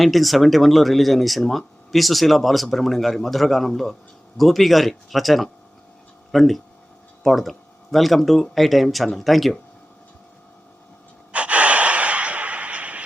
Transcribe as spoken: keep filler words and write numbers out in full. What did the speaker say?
Nineteen seventy వన్లో release అయిన ఈ సినిమా పి సుశీల బాలసుబ్రహ్మణ్యం గారి మధురగానంలో గోపి గారి రచన. రండి పాడుదాం. Welcome to I time channel. Thank you.